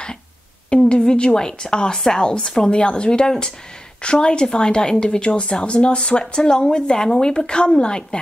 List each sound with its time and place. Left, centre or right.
0.7 s a woman's voice: left